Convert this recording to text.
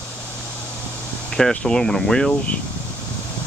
Cast aluminum wheels.